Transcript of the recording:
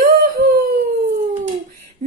Youhou!